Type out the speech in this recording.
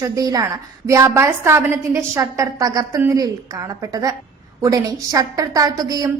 ശ്രദ്ധയിലാണ് വ്യാപാര സ്ഥാപനത്തിന്റെ ഷട്ടർ തകർത്ത നിലയിൽ കാണപ്പെട്ടത്. ഉടനെ ഷട്ടർ താഴ്ത്തുകയും